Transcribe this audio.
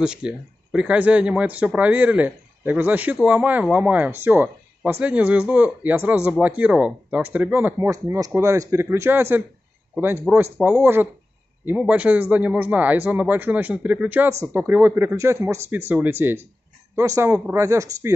При хозяине мы это все проверили. Я говорю, защиту ломаем, ломаем, все. Последнюю звезду я сразу заблокировал, потому что ребенок может немножко ударить в переключатель, куда-нибудь бросит, положит. Ему большая звезда не нужна, а если он на большую начнет переключаться, то кривой переключатель может спицы улететь. То же самое про протяжку спиц.